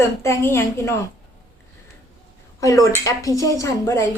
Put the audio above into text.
ติมแต่งอีหยังพี่น้อง ข่อยโหลดแอปพลิเคชันบ่ได้